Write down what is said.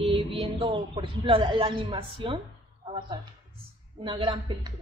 Viendo, por ejemplo, la animación, Avatar es una gran película.